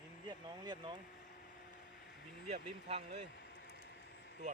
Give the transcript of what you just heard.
บินเลียบหนอง เลียบหนอง บินเลียบริมฝั่งเลย